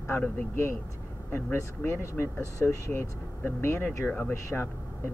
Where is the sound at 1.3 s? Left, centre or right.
Left.